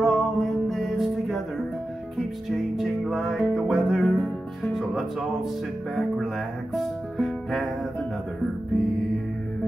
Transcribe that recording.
All in this together, keeps changing like the weather. So let's all sit back, relax, have another beer.